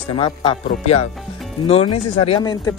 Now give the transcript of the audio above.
Sistema apropiado. No necesariamente.